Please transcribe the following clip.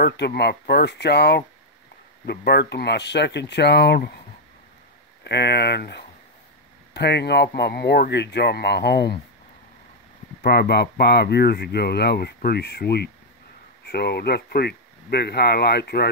Birth of my first child, the birth of my second child, and paying off my mortgage on my home probably about 5 years ago. That was pretty sweet. So that's pretty big highlights right.